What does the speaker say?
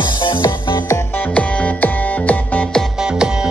(no speech)